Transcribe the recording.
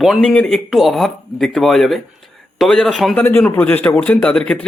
বন্ডিংয়ের একটু অভাব দেখতে পাওয়া যাবে। তবে যারা সন্তানের জন্য প্রচেষ্টা করছেন তাদের ক্ষেত্রে